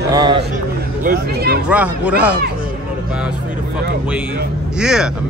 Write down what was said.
All right, listen. The Rock, what up? You know the vibes, free the fucking wave. Yeah.